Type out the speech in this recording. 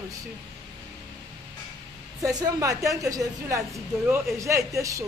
Reçu. C'est ce matin que j'ai vu la vidéo et j'ai été choquée.